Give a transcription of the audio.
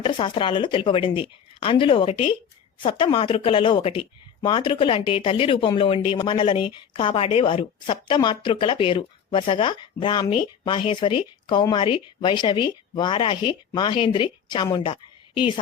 మంత్రశాస్త్రాలలో తెలుపబడింది. అందులో ఒకటి సప్త మాతృకలలో ఒకటి. మాతృకలు అంటే తల్లి రూపంలో ఉండి మనలని కాపాడేవారు. సప్త మాతృకల పేరు వరుసగా బ్రాహ్మి, మహేశ్వరి, కౌమారి, వైష్ణవి, వారాహి, మాహేంద్రి, చాముండ. ఈ